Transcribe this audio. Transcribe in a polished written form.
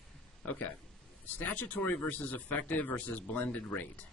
Okay, statutory versus effective versus blended rate.